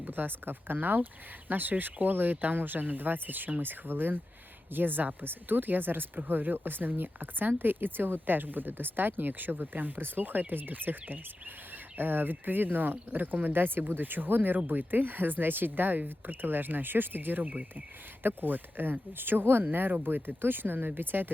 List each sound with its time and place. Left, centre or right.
0.1 s speech: right